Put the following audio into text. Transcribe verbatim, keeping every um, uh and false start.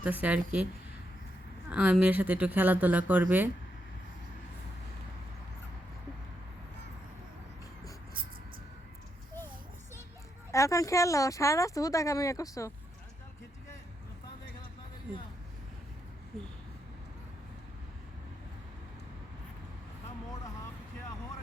আর কি আমার মেয়ের সাথে একটু খেলাধুলা করবে। এখন খেলো, সারা রাস্তা হুদা কামিয়ে করছো।